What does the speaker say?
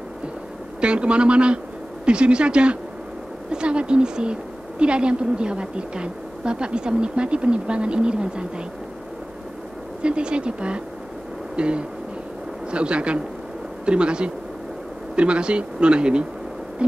Jangan kemana-mana. Di sini saja. Pesawat ini safe. Tidak ada yang perlu dikhawatirkan. Bapak bisa menikmati penerbangan ini dengan santai. Santai saja, Pak. Ya, ya. Saya usahakan. Terima kasih. Terima kasih, Nona Heni.